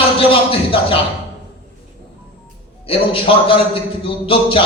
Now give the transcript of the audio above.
জবাবদিহিতা চাই এবং সরকারের দিক থেকে উদ্যোগ চাই।